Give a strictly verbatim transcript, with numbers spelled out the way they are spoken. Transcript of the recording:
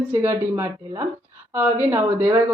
ಈಗ ಡಿಮಾರ್ಟ್ ಇಲ್ಲ. ಹಾಗೆ ನಾವು ದೇವೇಗೌಡ.